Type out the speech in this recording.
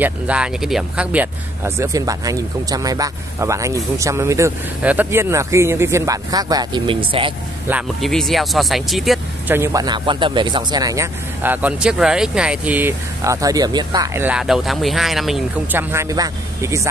Nhận ra những cái điểm khác biệt giữa phiên bản 2023 và bản 2024. Tất nhiên là khi những cái phiên bản khác về thì mình sẽ làm một cái video so sánh chi tiết cho những bạn nào quan tâm về cái dòng xe này nhé. Còn chiếc RX này thì thời điểm hiện tại là đầu tháng 12 năm 2023 thì cái giá